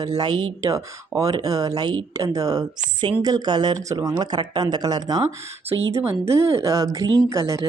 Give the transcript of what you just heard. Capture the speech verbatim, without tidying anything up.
Light R light அந்த செங்கல் கலர்னு சொல்லுவாங்களா, கரெக்டாக அந்த கலர் தான். ஸோ இது வந்து க்ரீன் கலரு.